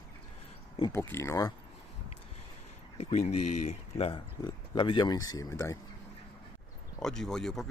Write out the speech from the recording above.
Un pochino, eh. E quindi la vediamo insieme, dai. Oggi voglio proprio